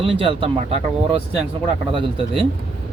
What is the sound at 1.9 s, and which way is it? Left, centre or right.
Speech, right.